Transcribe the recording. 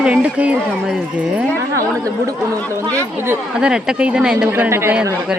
ரெண்டு கை இருக்க மாதிரி இருக்கு. ஒண்ணுல முடு, ஒண்ணுல வந்து இது. அதான் ரெட்டை கை தானே? இந்த பக்கம் ரெண்டு கை, அந்த பக்கம்.